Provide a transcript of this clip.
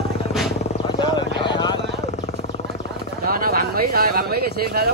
Cho nó bằng mí thôi, bằng mí cái xiên thôi.